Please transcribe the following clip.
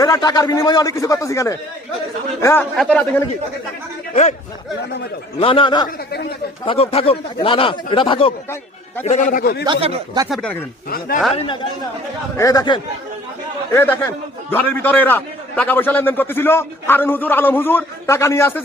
এরা টাকার বিনিময়ে অনেক কিছু করতেছে এখানে। হ্যাঁ, এত রাত এখানে কি? এই, না না না, থাকুক থাকুক, না না, এটা থাকুক, এটা কেন থাকুক? হ্যাঁ? এ দেখেন, এ দেখেন, ঘরের ভিতরে এরা টাকা পয়সা লেনদেন করতেছিল। হারুন হুজুর, আলম হুজুর টাকা নিয়ে আসতে।